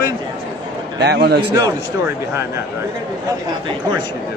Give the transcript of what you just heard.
That one looks good. You know the story behind that, right? Of course you do.